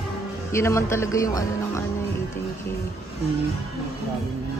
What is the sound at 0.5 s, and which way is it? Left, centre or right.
A woman's voice, centre.